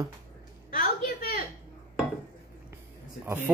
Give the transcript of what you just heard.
I'll give it a